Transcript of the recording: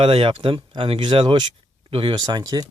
Da yaptım. Yani güzel, hoş duruyor sanki.